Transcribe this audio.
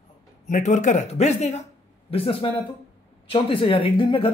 Networker है तो बेच देगा, बिजनेसमैन है तो 34,000 एक दिन में घर।